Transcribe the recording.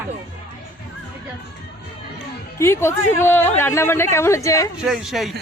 কি করছিস শুভ, রান্না বান্না কেমন হচ্ছে? সেই সেই।